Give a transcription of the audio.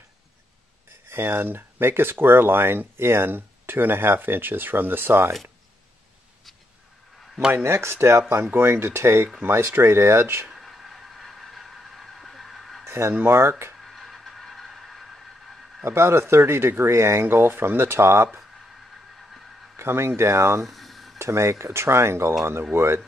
and make a square line in 2.5 inches from the side. My next step, I'm going to take my straight edge and mark about a 30-degree angle from the top, coming down to make a triangle on the wood.